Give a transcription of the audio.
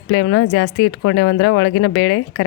ಫ್ಲೇಮ್ನ ಜಾಸ್ತಿ ಇಟ್ಕೊಂಡೇವಂದ್ರೆ ಒಳಗಿನ ಬೇಳೆ.